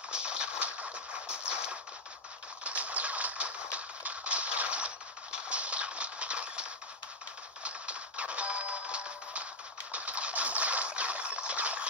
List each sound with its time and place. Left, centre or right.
0.1 s music: centre
2.6 s a sound: right
3.7 s shuffle: right
7.6 s music: right